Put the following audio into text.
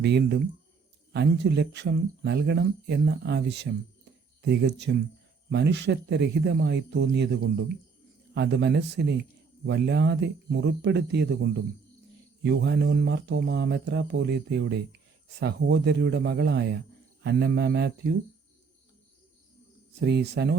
വീണ്ടും 5 ലക്ഷം നൽകണം എന്ന ആവശ്യം തികച്ചും മനുഷ്യത്വരഹിതമായി തോന്നിയതുകൊണ്ടും അത് മനസ്സിനെ വല്ലാതെ മുറിപ്പെടുത്തിയതുകൊണ്ടും യൂഹാനോൻ മാർത്തോമാ മെത്രാപ്പോലീത്തയുടെ സഹോദരിയുടെ മകളായ അന്നമ്മ മാത്യു, ശ്രീ.